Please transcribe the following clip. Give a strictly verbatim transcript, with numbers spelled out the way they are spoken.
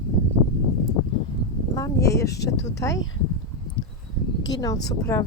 Mam je jeszcze tutaj. Giną co prawda.